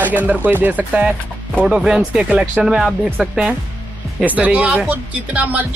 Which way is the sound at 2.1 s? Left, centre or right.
Centre.